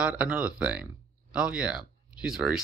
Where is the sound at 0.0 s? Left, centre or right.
Centre.